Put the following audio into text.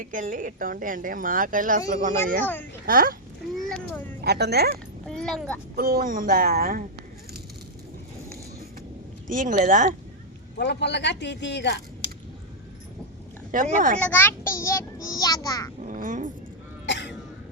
వెళ్ళి ఇట్లా ఉంటాయండి. మాకెళ్ళి అసలు కొండవు. ఎట్టుంది? పుల్లంగా. పుల్లంగా ఉందా? తీయంలేదా? పుల్ల పుల్లగా, తీ తీయగా. చెప్పు. పుల్లగా, తీయ తీయగా. ఉమ్.